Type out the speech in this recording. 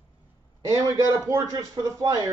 And we got a portraits for the Flyers.